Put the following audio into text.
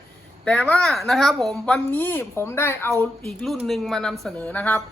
แต่ว่านะครับผมวันนี้ผมได้เอาอีกรุ่นหนึ่งมานำเสนอนะครับ